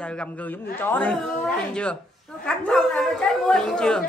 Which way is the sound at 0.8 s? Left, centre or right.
Centre.